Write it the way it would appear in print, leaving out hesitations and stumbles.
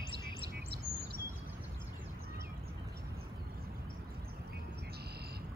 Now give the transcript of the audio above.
(no speech)